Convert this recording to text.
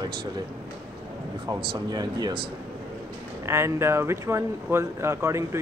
Actually, we found some new ideas. And which one was, according to